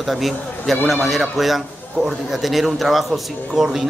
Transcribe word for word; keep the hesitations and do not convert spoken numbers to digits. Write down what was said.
También de alguna manera puedan tener un trabajo coordinado.